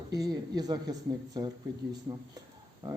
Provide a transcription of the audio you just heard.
І захисник церкви, дійсно.